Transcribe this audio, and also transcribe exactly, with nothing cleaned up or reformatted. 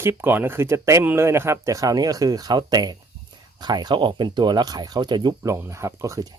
คลิปก่อนก็คือจะเต็มเลยนะครับ แต่คราวนี้ก็คือเขาแตก ไข่เขาออกเป็นตัวแล้วไข่เขาจะยุบลงนะครับ ก็คือจะ